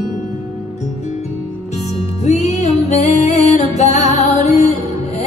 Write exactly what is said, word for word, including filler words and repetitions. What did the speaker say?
So be a man about it.